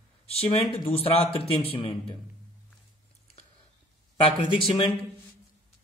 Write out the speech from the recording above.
Cement, दूसरा कृत्रिम cement. प्राकृतिक सीमेंट।